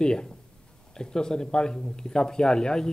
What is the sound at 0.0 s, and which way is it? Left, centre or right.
Speech, centre.